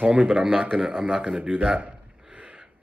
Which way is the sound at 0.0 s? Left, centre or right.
Right.